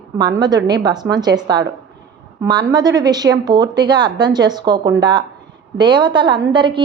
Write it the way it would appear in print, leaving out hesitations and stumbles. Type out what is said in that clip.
మన్మధుడిని భస్మం చేస్తాడు. మన్మధుడి విషయం పూర్తిగా అర్థం చేసుకోకుండా దేవతలందరికీ.